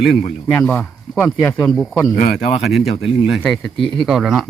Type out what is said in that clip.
ลึงพุ่นแล้ว แม่นบ่ ความเชื่อส่วนบุคคล เออ แต่ว่าคันเห็นเจ้าตะลึงเลย ใส่สติคือเก่าแล้วเนาะ